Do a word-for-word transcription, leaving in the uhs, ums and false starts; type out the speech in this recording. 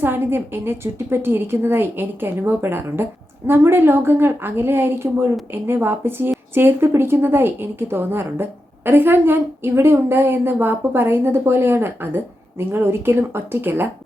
സാന്നിധ്യം എന്നെ ചുറ്റിപ്പറ്റിയിരിക്കുന്നതായി എനിക്ക് അനുഭവപ്പെടാറുണ്ട്. നമ്മുടെ ലോകങ്ങൾ അകലെയായിരിക്കുമ്പോഴും എന്നെ വാപ്പച്ചിയെ ചേർത്ത് പിടിക്കുന്നതായി എനിക്ക് തോന്നാറുണ്ട്. റിഹാൻ, ഞാൻ ഇവിടെയുണ്ട് എന്ന് വാപ്പ പറയുന്നത് പോലെയാണ് അത്. നിങ്ങൾ ഒരിക്കലും ഒറ്റയ്ക്കല്ല.